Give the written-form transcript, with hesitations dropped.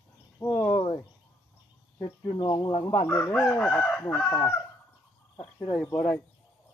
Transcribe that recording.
โอ้ย เฮ็ดอยู่หนองหลังบ้านนี่แหละครับ หนองปลา จักสิได้บ่ได้